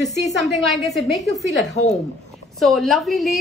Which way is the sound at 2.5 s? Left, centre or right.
Centre.